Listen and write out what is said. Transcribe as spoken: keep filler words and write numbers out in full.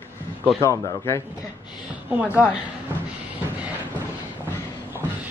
Go tell him that, okay? Okay. Oh my God.